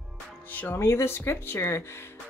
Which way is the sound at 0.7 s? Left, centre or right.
Left.